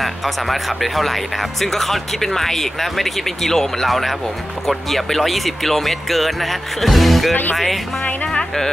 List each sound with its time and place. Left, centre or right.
0.0 s speech: centre
8.3 s music: left